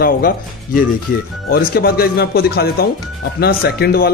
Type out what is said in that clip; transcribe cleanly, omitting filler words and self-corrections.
होगा, ये देखिए। और इसके बाद गाइस मैं आपको दिखा देता हूँ अपना सेकंड वाला।